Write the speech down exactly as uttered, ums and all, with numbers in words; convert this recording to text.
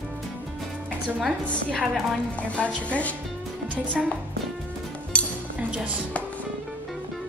So once you have it on your powdered sugar, and take some and just